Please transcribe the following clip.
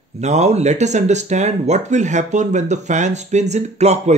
Now let us understand what will happen when the fan spins in clockwise.